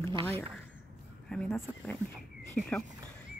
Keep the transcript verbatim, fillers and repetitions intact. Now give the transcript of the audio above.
Liar. I mean, that's a thing, you know?